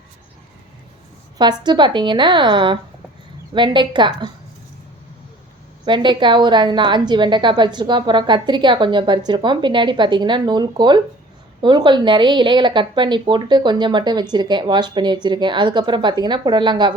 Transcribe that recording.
First பார்த்தீங்கன்னா வெண்டைக்காய் ஒரு 5 வெண்டைக்காய் பறிச்சிருக்கோம். அப்புறம் கத்திரிக்காய் கொஞ்சம் பறிச்சிருக்கோம். பின்னாடி பார்த்தீங்கன்னா நூல்கோல் நிறைய இலைகளை கட் பண்ணி போட்டுட்டு கொஞ்சம் மட்டும் வச்சுருக்கேன், வாஷ் பண்ணி வச்சுருக்கேன். அதுக்கப்புறம் பார்த்தீங்கன்னா புடலங்காய்.